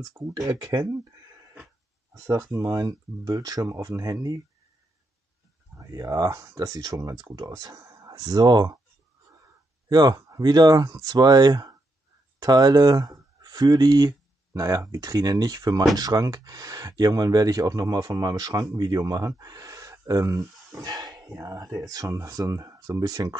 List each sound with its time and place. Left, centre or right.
0.2 s speech: right
2.2 s speech: right
5.8 s speech: right
9.8 s speech: right
14.5 s speech: right